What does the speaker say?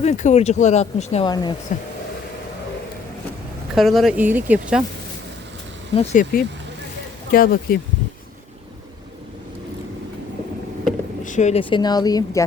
Bugün kıvırcıklar atmış ne var ne yoksa. Karılara iyilik yapacağım. Nasıl yapayım? Gel bakayım. Şöyle seni alayım. Gel.